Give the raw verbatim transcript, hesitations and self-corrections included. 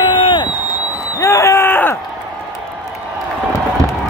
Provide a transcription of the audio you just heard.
Yeah!